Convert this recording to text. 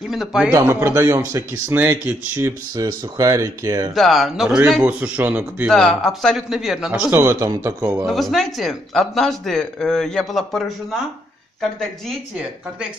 Именно поэтому. Ну да, мы продаем всякие снеки, чипсы, сухарики, да, но рыбу сушеную к пиву. Да, абсолютно верно. А что в этом такого? Но вы знаете, однажды я была поражена, когда дети, когда их